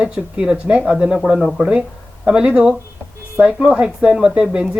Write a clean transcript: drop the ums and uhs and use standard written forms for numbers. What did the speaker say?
ಚುಕ್ಕಿ ರಚನೆ, ಅದನ್ನು ಕೂಡ ನೋಡ್ಕೊಳ್ರಿ. ಆಮೇಲೆ ಇದು ಸೈಕ್ಲೋಹೆಕ್ಸೈನ್ ಮತ್ತು ಬೆಂಜಿನ್.